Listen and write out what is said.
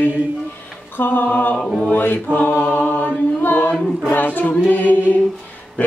ขออวยพรวันประชุมนี้